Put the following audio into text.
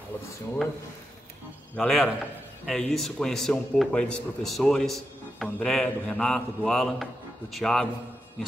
Aula do senhor. Galera, é isso, conhecer um pouco aí dos professores, do André, do Renato, do Alan, do Thiago.